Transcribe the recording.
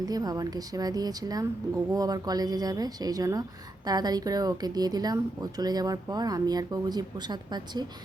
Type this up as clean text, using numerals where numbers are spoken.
দিয়ে ভগবানকে সেবা দিয়েছিলাম। গোগো আবার কলেজে যাবে, সেই জন্য তাড়াতাড়ি করে ওকে দিয়ে দিলাম। ও চলে যাওয়ার পর আমি আর প্রভুজি প্রসাদ পাচ্ছি।